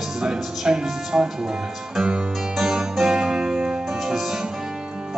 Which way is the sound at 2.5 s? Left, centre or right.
Centre.